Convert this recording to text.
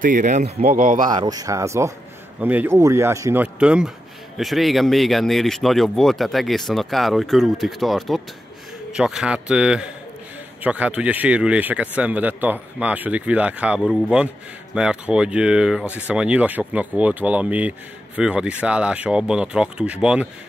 Téren maga a Városháza, ami egy óriási nagy tömb, és régen még ennél is nagyobb volt, tehát egészen a Károly körútig tartott, csak hát ugye sérüléseket szenvedett a második világháborúban, mert hogy azt hiszem, a nyilasoknak volt valami főhadiszállása abban a traktusban.